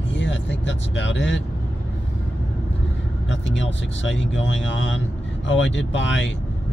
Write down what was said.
Yeah, I think that's about it. Nothing else exciting going on. Oh, I did buy.